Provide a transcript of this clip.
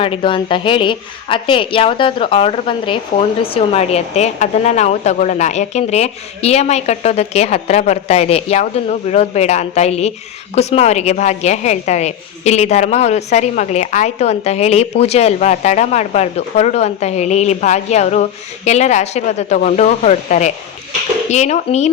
ಮಾಡಿದ್ದು ಅಂತ ಹೇಳಿ, ಅತ್ತೆ ಯಾವುದಾದ್ರೂ ಆರ್ಡರ್ ಬಂದರೆ ಫೋನ್ ರಿಸೀವ್ ಮಾಡಿ ಅತ್ತೆ, ಅದನ್ನು ನಾವು ತಗೊಳ್ಳೋಣ, ಯಾಕೆಂದರೆ EMI ಕಟ್ಟೋದಕ್ಕೆ ಹತ್ತಿರ ಬರ್ತಾ ಇದೆ, ಯಾವುದನ್ನು ಬಿಡೋದು ಬೇಡ ಅಂತ ಇಲ್ಲಿ ಕುಸುಮ ಅವರಿಗೆ ಭಾಗ್ಯ ಹೇಳ್ತಾಳೆ. ಇಲ್ಲಿ ಧರ್ಮ ಅವರು ಸರಿ ಮಗಳೇ ಆಯಿತು ಅಂತ ಹೇಳಿ, ಪೂಜೆ ಅಲ್ವಾ ತಡ ಮಾಡಬಾರ್ದು ಹೊರಡು ಅಂತ ಹೇಳಿ ಇಲ್ಲಿ ಭಾಗ್ಯ ಅವರು ಎಲ್ಲರ ಆಶೀರ್ವಾದ ತಗೊಂಡು ಹೊರಡ್ತಾರೆ. ಏನೋ ನೀನು.